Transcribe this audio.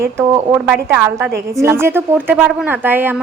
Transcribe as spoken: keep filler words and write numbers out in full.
তো ওর বাড়িতে আলতা দেখেছিলাম, নিজে তো পরতে পারবো না, তাই আমার।